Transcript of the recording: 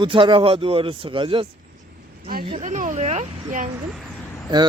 Bu tarafa doğru sıkacağız. Arkada ne oluyor? Yangın. Evet.